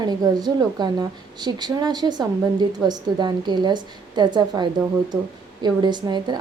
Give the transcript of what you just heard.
आणि गरजू लोकांना शिक्षणाशी संबंधित वस्तू दान केल्यास त्याचा फायदा होतो. एवढेच नाही तर.